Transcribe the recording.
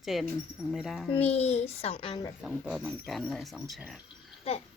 เจนยังไม่ได้ มีสองอันแบบ สองตัวเหมือนกันเลยสองแฉก แต่